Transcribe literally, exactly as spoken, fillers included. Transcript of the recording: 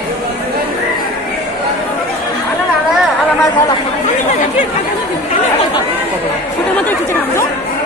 Photo मात्रै खिचेर हुन्छ।